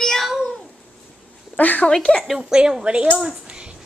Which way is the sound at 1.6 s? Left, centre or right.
Left.